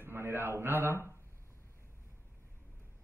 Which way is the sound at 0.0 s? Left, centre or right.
Right.